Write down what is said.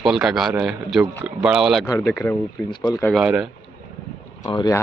Principal का घर है, जो बड़ा वाला घर देख रहे हैं वो प्रिंसिपल का घर है। और यहाँ।